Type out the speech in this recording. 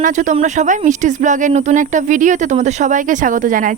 আছো তোমরা সবাই? মিষ্টিস ব্লগের নতুন একটা ভিডিওতে তোমাদের সবাইকে স্বাগত জানাচ্ছি।